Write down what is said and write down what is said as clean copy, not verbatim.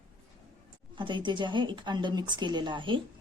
आता इथे जे आहे एक अंड मिक्स केलेलं आहे.